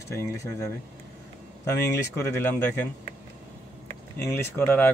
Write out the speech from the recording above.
English হয়ে যাবে। তো আমি ইংলিশ করে দিলাম। দেখেন ইংলিশ করার আগে।